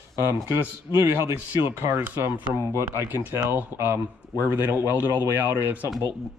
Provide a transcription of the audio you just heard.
Because that's literally how they seal up cars, from what I can tell. Wherever they don't weld it all the way out or have something